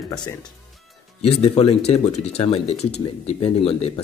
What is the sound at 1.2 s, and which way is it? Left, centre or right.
Speech, left.